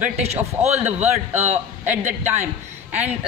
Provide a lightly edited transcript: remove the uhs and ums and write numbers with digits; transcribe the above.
British of all the world at that time. And